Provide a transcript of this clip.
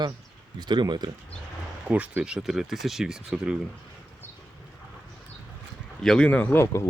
1,5 метри. Коштує 4800 гривень. Ялина Главка.